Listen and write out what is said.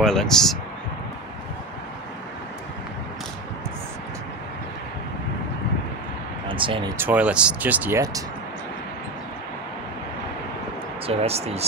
Toilets. Can't see any toilets just yet. So that's the